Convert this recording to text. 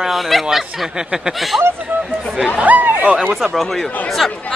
Around and then watch. Sweet. Oh, and what's up, bro? Who are you? What's up?